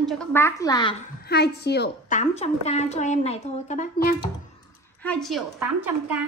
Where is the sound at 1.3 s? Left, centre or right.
Left.